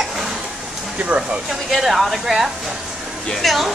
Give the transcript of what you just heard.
Give her a hug. Can we get an autograph? Yeah. No.